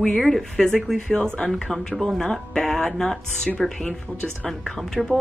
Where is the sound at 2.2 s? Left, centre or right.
Centre.